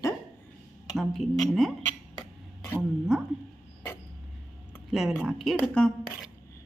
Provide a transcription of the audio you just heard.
നമുക്കിങ്ങനെ ഒന്ന് ലെവലാക്കി എടുക്കാം.